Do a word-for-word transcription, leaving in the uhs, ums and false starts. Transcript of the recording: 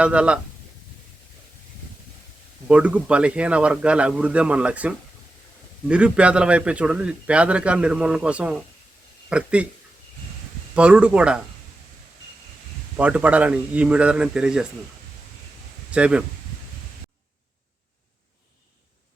పేదల బడుగు బలహీన వర్గాల అభివృద్ధే మన లక్ష్యం. నిరుపేదల వైపే చూడాలి. పేదరికాన్ని నిర్మూలన కోసం ప్రతి పౌరుడు కూడా పాటుపడాలని ఈ మీడియా ద్వారా నేను తెలియజేస్తున్నాను. జై భీమ్.